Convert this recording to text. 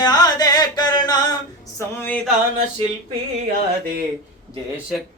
ಆದೆ ಕರ್ಣ, ಸಂವಿಧಾನ ಶಿಲ್ಪಿಯಾದೆ ಜಯಶಕ್ತಿ.